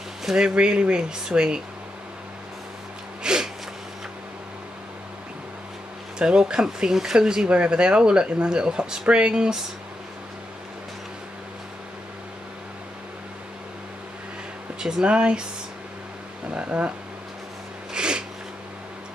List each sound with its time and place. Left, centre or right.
0.2 s speech: centre
0.6 s speech: centre
3.3 s a sound: centre
6.1 s speech: centre
14.8 s speech: centre
16.4 s speech: right
17.9 s snort: centre